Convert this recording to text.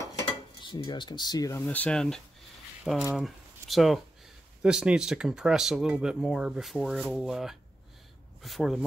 So you guys can see it on this end. So this needs to compress a little bit more before the